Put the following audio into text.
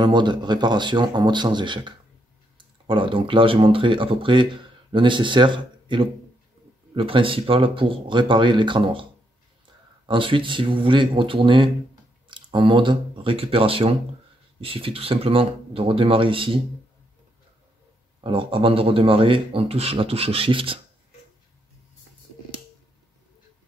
Le mode réparation en mode sans échec. Voilà, donc là j'ai montré à peu près le nécessaire et le principal pour réparer l'écran noir. Ensuite, si vous voulez retourner en mode récupération, il suffit tout simplement de redémarrer ici. Alors avant de redémarrer, on touche la touche Shift.